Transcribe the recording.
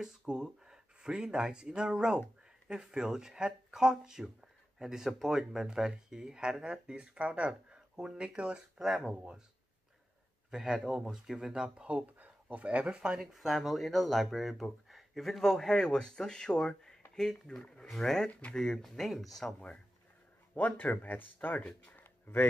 School 3 nights in a row if Filch had caught you, and disappointment that he hadn't at least found out who Nicholas Flamel was. They had almost given up hope of ever finding Flamel in a library book, even though Harry was still sure he'd read the name somewhere. One term had started. They